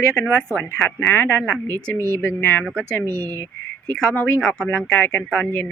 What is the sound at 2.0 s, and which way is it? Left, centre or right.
Speech, right.